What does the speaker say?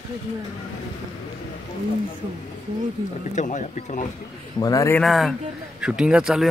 Picture बनाओ यार, picture बनाओ. बना रे ना, शूटिंगच चालू आहे.